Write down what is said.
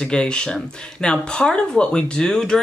Now, part of what we do during